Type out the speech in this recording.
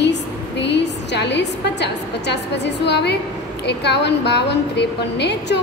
20, 30, 40, 50. 50 પછી શું આવે? 51, 52, 53 ને 54.